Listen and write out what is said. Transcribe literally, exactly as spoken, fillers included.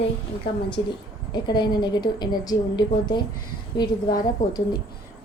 ఇంకా మంచిది. ఎక్కడైనా నెగటివ్ ఎనర్జీ ఉండిపోతే వీటి ద్వారా పోతుంది.